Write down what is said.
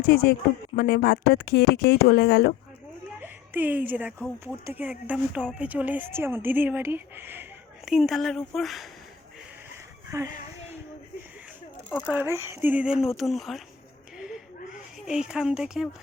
যে একটু মানে ভাত টাত খেয়ে খেয়েই চলে গেল। তো এই যে দেখো, উপর থেকে একদম টপে চলে এসেছি আমার দিদির বাড়ির তিনতলার উপর। আর ওখানে দিদিদের নতুন ঘর। এইখান থেকে।